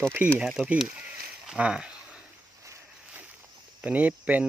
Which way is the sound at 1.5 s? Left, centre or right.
Centre.